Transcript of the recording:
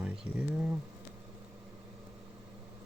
Є.